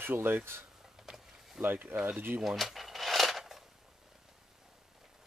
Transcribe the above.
Legs like the G1.